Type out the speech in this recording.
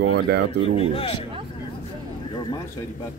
Going down through the woods. Jeremiah said he about.